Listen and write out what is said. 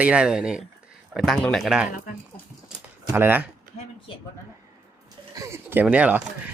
ได้เลยนี่ ไปตั้งตรงไหนก็ได้ แล้วกัน อะไรนะ ให้มันเขียนบนนั้นแหละ เขียนวันเนี้ยเหรอ?